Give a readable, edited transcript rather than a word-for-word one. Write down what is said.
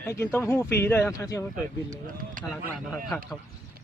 ให้กินเต้าหู้ฟรีด้วยทั้งที่ยังไม่เปิดบิลเลยนะน่ารักมากน่ารักมากครับ